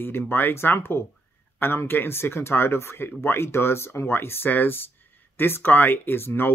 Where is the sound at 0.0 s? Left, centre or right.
Left.